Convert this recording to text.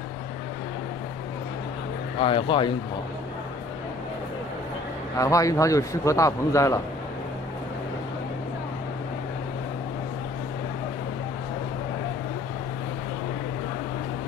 矮化樱桃，矮化樱桃就适合大棚栽了。